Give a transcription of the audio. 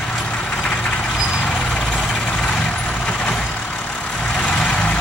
(no speech)